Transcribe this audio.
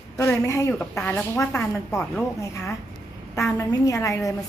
ก็เลยไม่ให้อยู่กับตาลแล้วเพราะว่าตาลมันปลอดโรคไงคะ ตาลมันไม่มีอะไรเลยมัน